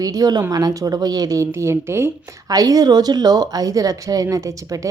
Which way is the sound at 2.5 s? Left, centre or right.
Right.